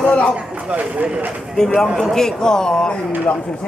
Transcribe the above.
Tim long chung si ko. Tim long chung si.